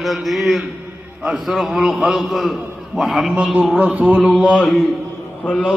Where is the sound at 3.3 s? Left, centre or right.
Centre.